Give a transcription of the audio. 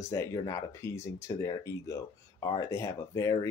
That you're not appeasing to their ego. All right, they have a very